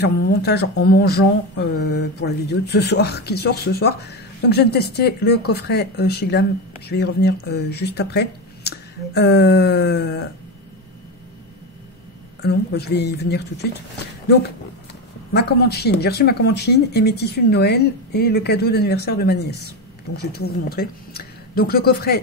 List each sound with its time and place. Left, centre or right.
0.0 s speech: left
12.4 s speech: left
15.3 s speech: left